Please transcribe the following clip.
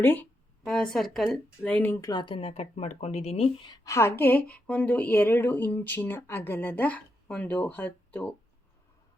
ನೋಡಿ, circle lining ಕ್ಲಾತನ್ನು cut ಮಾಡ್ಕೊಂಡಿದ್ದೀನಿ. ಹಾಗೆ ಒಂದು 2 ಇಂಚಿನ ಅಗಲದ ಒಂದು 10.